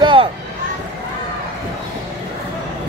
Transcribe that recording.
Up.